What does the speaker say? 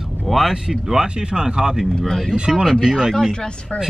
Why is she trying to copy me, bro? No, you copied me. She want to be like me. I got dressed first.